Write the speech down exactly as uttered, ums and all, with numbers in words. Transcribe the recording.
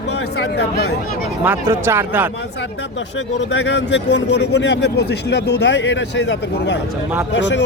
বয়স চার দাঁত ভাই। মাত্র চার দাঁত। আমার চার দাঁত। দর্শক গরু দেখেন যে কোন গরু কোনি আপনি পঁচিশ লিটার দুধ হয়, এটা সেই জাতের গরু ভাই। আচ্ছা, মাত্র দর্শক।